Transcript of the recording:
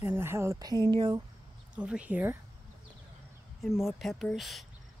And a jalapeno over here, and more peppers.